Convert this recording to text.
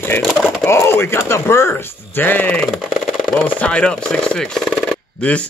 Oh, it got the burst. Dang. Well, it's tied up 6-6. This